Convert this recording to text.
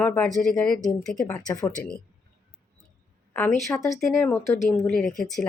আমার বাজরিগারের ডিম থেকে বাচ্চা ফোটেনি। আমি 27 দিনের মতো ডিমগুলি রেখেছিলাম।